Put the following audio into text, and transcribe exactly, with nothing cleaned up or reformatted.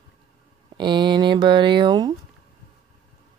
Anybody home?